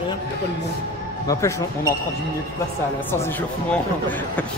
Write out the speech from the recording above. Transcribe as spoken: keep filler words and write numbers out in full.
Rien, il n'y a pas le monde. N'empêche, on est en train d'humilier toute la salle, sans échauffement.